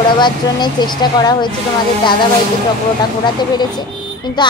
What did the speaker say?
ঘোরাবার জন্যে চেষ্টা করা হয়েছে। তোমাদের দাদাভাইকে চক্রটা ঘোরাতে পেরেছে, কিন্তু।